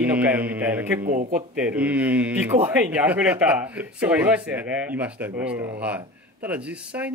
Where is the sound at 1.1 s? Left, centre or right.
Right.